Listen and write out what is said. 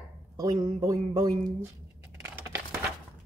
Boing, boing, boing.